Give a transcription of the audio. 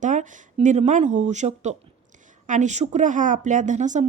निर्माण होऊ शकतो. आणि शुक्र हा आपल्या.